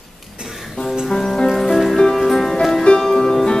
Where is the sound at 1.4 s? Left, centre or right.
Centre.